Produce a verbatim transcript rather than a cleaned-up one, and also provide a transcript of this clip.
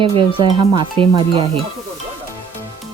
व्यवसाय हा मासेमारी आहे.